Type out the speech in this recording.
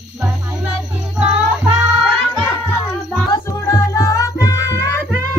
बासमती को।